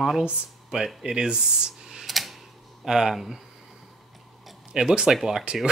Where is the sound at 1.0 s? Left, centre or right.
Centre.